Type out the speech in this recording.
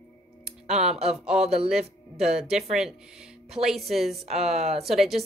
of all the different places, so that just